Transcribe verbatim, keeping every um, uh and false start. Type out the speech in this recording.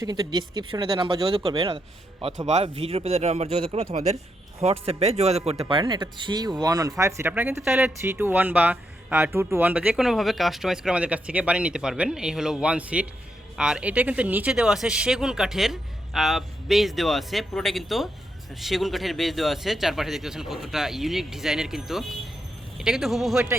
কিন্তু ডিসক্রিপশনে দেওয়া নাম্বার যোগাযোগ করবেন অথবা ভিডিওর পেজে নাম্বার যোগাযোগ করবেন অথবা আমাদের হোয়াটসঅ্যাপে যোগাযোগ করতে পারেন। এটা three one one five seat. আপনারা কিন্তু চাইলে three two one বা two two one বা যে কোনোভাবে কাস্টমাইজ করে আমাদের কাছ থেকে বানিয়ে নিতে পারবেন। এই হলো ওয়ান সিট। আর এটা কিন্তু নিচে দেওয়া আছে সেগুন কাঠের বেস দেওয়া আছে, পুরোটা কিন্তু সেগুন কাঠের বেস দেওয়া আছে। চারপাশে দেখতে পাচ্ছেন কতটা ইউনিক ডিজাইনের, কিন্তু এটা কিন্তু হুবহু একটা।